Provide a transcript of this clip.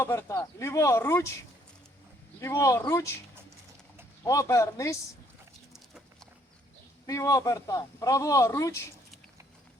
Оберта ліворуч, ліворуч, обернись. Півоберта праворуч.